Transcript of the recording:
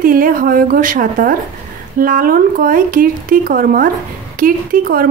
তিলে হয় গো সাঁতার। লালন কয় কীর্তি কর্মার, কীর্তিকর্ম।